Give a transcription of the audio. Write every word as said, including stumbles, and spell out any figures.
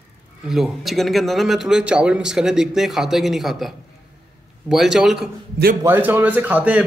लो chicken के अंदर ना मैं थोड़े चावल मिक्स करने, देखते हैं खाता है कि नहीं खाता। बॉयल चावल देख, बॉयल चावल वैसे खाते हैं।